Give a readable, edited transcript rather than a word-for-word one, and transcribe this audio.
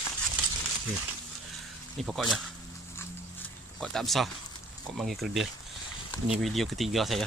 Okay. Ni pokoknya. Pokok tak besar. Pokok manggis kerdil. Ini video ketiga saya.